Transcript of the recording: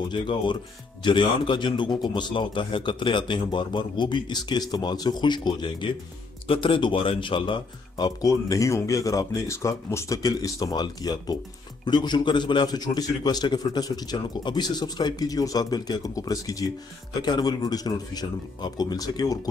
हो जाएगा। और जरियान का जिन लोगों को मसला होता है, कतरे आते हैं बार बार, वो भी इसके इस्तेमाल से खुश्क हो जाएंगे। कतरे दोबारा इंशाल्लाह आपको नहीं होंगे अगर आपने इसका मुस्तकिल इस्तेमाल किया तो। वीडियो को शुरू करने से पहले आपसे छोटी सी रिक्वेस्ट है कि fitness factory channel को अभी से सब्सक्राइब कीजिए और साथ बेल के आइकन को प्रेस कीजिए ताकि आने वाली वीडियोस की नोटिफिकेशन आपको मिल सके और।